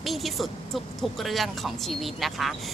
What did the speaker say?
ที่สุดทุกเรื่องของชีวิตนะคะ